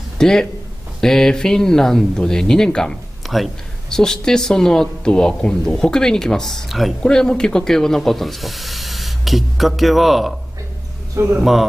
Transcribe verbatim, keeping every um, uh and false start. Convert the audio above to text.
で、えーフィンランドでにねんかん。はい。そしてその後は今度北米に行きます。はい。これもきっかけは何かあったんですか？きっかけは、ま。